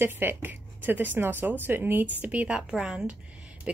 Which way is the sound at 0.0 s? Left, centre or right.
Right.